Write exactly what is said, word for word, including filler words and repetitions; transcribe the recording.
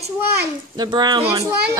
Which one? The brown one. This one?